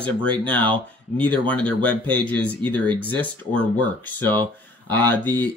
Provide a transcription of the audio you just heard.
As of right now, neither one of their web pages either exist or work. So the